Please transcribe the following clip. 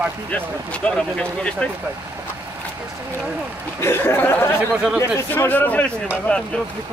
Jeszcze. Dobra, mogę idziesz ty? Jeszcze się może rozmyślić. Jeszcze się może rozmyślić, dokładnie.